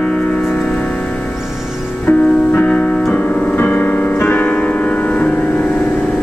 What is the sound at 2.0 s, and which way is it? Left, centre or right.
Music, left.